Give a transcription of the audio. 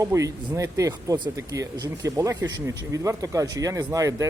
Пробую знайти, хто це такі жінки Болехівщини. Відверто кажучи, я не знаю, де.